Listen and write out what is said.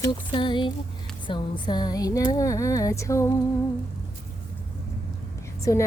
สุขใส ส่องสายหน้าชม สุ